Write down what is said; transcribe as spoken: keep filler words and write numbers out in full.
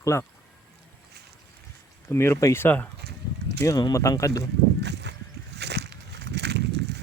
Bulaklak. Ito, meron pa isa. Yun, oh, matangkad oh.